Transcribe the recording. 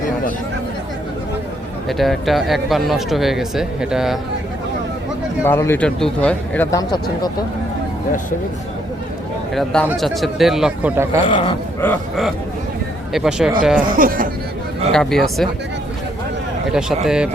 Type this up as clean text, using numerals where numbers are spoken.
এটা একটা একবার নষ্ট হয়ে গেছে। এটা 12 লিটার দুধ হয়। এটার দাম চাচ্ছেন কত? এটার দাম চাচ্ছে 1.5 লক্ষ টাকা। এপাশেও একটা গাভী আছে, এটার সাথে।